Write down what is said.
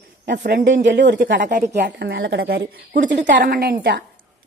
என் ஃப்ரெண்டுன்னு சொல்லி ஒருத்தி கடைக்காரி கேட்டான், மேலே கடைக்காரி கொடுத்துட்டு தரமாட்டேன்ட்டான்.